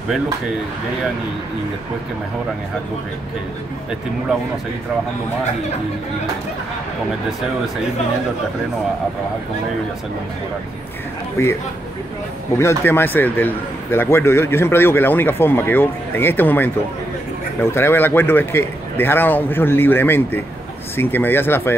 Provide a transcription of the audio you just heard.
Ver los que llegan y después que mejoran es algo que estimula a uno a seguir trabajando más y con el deseo de seguir viniendo al terreno a trabajar con ellos y hacerlos mejorar. Oye, volviendo al tema ese del acuerdo, yo siempre digo que la única forma que yo en este momento me gustaría ver el acuerdo es que dejaran a los muchachos libremente, sin que mediase la federación.